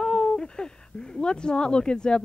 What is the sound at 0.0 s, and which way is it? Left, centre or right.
Speech, left.